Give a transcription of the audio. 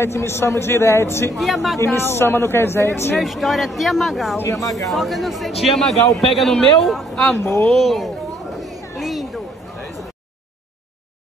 Me chama direct e me chama no Quezete. Minha história é Tia Magal. Tia Magal. Só que eu não sei. Tia Magal, pega no meu amor. Lindo.